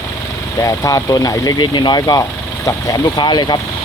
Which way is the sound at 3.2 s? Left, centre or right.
Left.